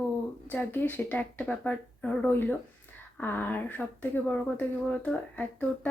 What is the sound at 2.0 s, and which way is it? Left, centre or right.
Speech, left.